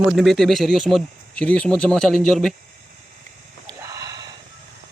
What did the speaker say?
Mode ni BTB, serious mode. Serious mode sa mga challenger be.